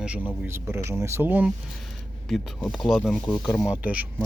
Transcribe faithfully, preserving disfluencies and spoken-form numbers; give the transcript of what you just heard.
Майже новий збережений салон. Під обкладинкою керма теж.